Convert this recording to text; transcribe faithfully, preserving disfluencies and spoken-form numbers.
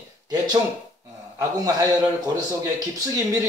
대충 아궁하열을 고리 속에 깊숙이 밀어.